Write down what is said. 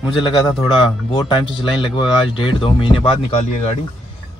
मुझे लगा था थोड़ा बहुत टाइम से चलाई, लगभग आज 1.5-2 महीने बाद निकाली है गाड़ी।